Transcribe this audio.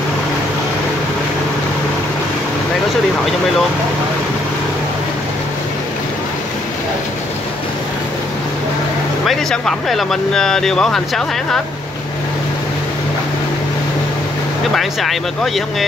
Đây có số điện thoại trong đây luôn. Mấy cái sản phẩm này là mình đều bảo hành 6 tháng hết. Các bạn xài mà có gì không nghe.